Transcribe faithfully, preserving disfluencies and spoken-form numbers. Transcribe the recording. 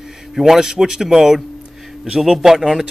If you want to switch the mode, there's a little button on the